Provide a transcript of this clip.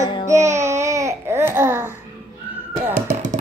네.